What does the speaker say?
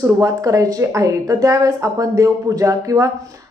सुरुवात करायची आहे. तर त्यावेळेस आपण देवपूजा किंवा